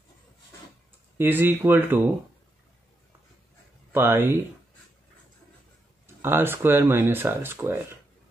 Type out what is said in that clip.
is equal to pi r square minus r square.